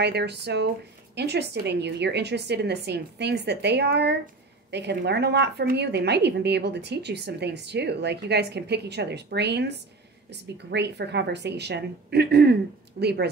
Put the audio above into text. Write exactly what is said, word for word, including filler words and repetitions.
They're so interested in you. You're interested in the same things that they are. They can learn a lot from you. They might even be able to teach you some things too. Like, you guys can pick each other's brains. This would be great for conversation. Libras.